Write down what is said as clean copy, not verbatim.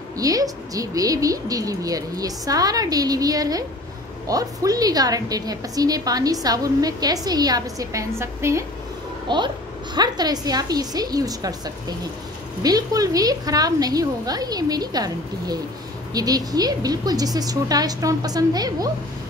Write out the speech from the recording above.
ये जी ये भी डेली वियर है, ये सारा डेली वियर है और फुल्ली गारंटेड है। पसीने, पानी, साबुन में कैसे ही आप इसे पहन सकते हैं और हर तरह से आप इसे यूज कर सकते हैं, बिल्कुल भी ख़राब नहीं होगा, ये मेरी गारंटी है। ये देखिए, बिल्कुल जिसे छोटा स्टोन पसंद है वो।